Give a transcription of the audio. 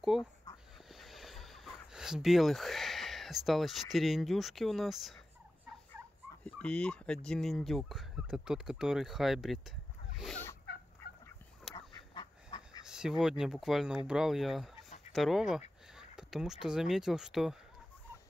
С белых осталось 4 индюшки у нас и один индюк. Это тот, который хайбрид. Сегодня буквально убрал я второго, потому что заметил, что